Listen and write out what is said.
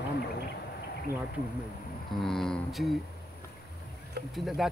Ama hɔ na wato nwoma yi. Nti that.